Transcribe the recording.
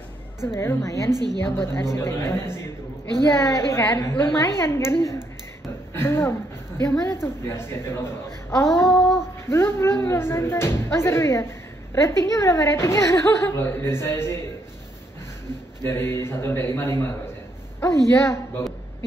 Sebenarnya lumayan sih ya buat arsitektur. Sih itu. Iya kan? Lumayan kan? Belum. Yang mana tuh? Di Arsitektur. Oh, belum nonton. Oh, seru ya. Ratingnya berapa ratingnya? Kalau dari saya sih dari 1 sampai 5, 5 kalau saya. Oh iya. Bagus.